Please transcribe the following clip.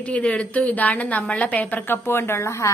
ചെയ്തെടുത്തു. ഇതാണ് നമ്മളെ പേപ്പർ കപ്പ് കൊണ്ടുള്ള.